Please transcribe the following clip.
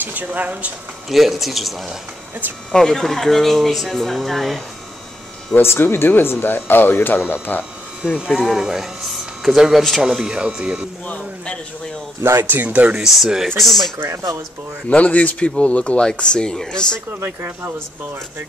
Teacher lounge. Yeah, the teacher's lounge. All It's they don't the pretty have anything that's girls in the world. not diet. Well, Scooby-Doo isn't diet. Oh, you're talking about pop. Pretty anyway. Because everybody's trying to be healthy. And Whoa, that is really old. 1936. That's like when my grandpa was born. None of these people look like seniors. That's like when my grandpa was born. They're